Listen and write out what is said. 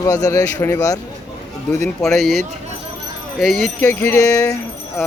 বাজারে শনিবার, দুদিন পরে ঈদ। এই ঈদকে ঘিরে।